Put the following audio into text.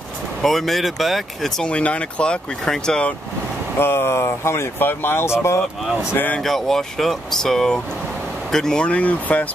Well, we made it back. It's only 9 o'clock. We cranked out, how many? 5 miles about? 5 miles, yeah. And got washed up. So, good morning, fast.